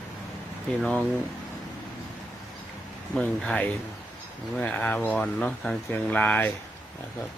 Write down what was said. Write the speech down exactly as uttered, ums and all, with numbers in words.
พี่น้อง เมืองไทย แม่อาวรเนาะทางเชียงรายนะครับ